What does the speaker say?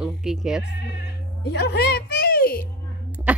Lucky, guys. Ya happy.